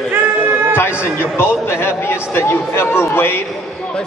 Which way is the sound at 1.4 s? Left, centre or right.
Left.